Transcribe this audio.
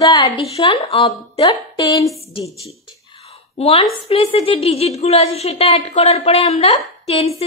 The addition of the tens digit. Ones প্লেসে যে ডিজিটগুলো আছে, সেটা অ্যাড করার পরে আমরা টেন্সে।